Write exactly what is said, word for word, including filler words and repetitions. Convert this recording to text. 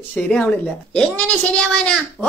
ശരിയാവണില്ല. എങ്ങനെ ശരിയാവാനാ?